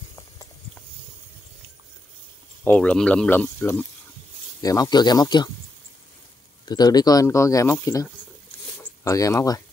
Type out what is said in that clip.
Ô lụm lụm lụm lụm. Gà móc chưa, gà móc chưa? Từ từ đi coi anh coi gà móc gì đó. Rồi gà móc rồi.